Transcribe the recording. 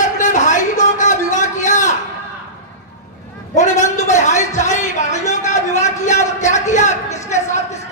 अपने भाइयों का विवाह किया, उन बंधु भाई चाई भाइयों का विवाह किया तो क्या किया, किसके साथ?